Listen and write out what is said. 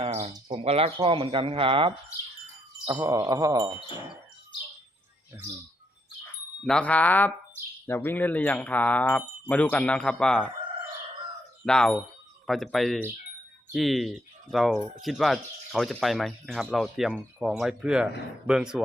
ผมก็รักพ่อเหมือนกันครับ อ๋ออ๋อ ดาวครับ อยากวิ่งเล่นหรือยังครับ มาดูกันนะครับว่า ดาวเขาจะไป ที่เราคิดว่าเขาจะไปไหมนะครับ เราเตรียมของไว้เพื่อเบืองสรวง